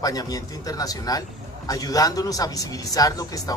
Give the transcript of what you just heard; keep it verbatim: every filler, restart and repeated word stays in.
Acompañamiento internacional, ayudándonos a visibilizar lo que está